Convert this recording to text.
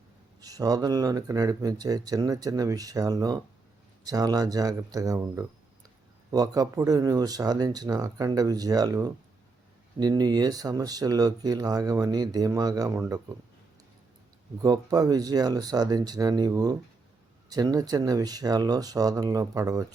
శోధనలోనికి నడిపించే చిన్న చిన్న విషయాల్లో చాలా జాగ్రత్తగా ఉండు. ఒకప్పుడు నువ్వు సాధించిన అఖండ విజయాలు నిన్ను ఏ సమస్యల్లోకి లాగవని ధీమాగా ఉండకు. గొప్ప విజయాలు సాధించిన నీవు చిన్న చిన్న విషయాల్లో శోధనలో పడవచ్చు.